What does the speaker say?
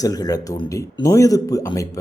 செல்களை தூண்டி நோய் எதிர்ப்பு அமைப்பை